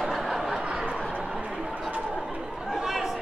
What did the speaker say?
Who is